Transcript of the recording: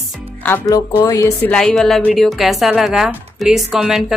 आप लोग को ये सिलाई वाला वीडियो कैसा लगा प्लीज़ कमेंट कर।